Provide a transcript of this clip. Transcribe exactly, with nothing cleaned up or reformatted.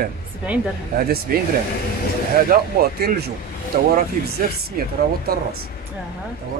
سبعين درهم. هذا سبعين درهم. هذا معطر الجو، حتى هو راه فيه بزاف السميات، راه هو الطراس. اها. حتى هو.